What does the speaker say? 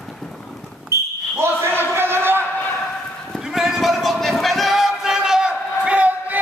Bra, Sindre, kom igjen, Sindre! Du mener bare bort ned. Kom igjen, løp, Sindre!